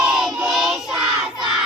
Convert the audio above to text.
देशासाठी.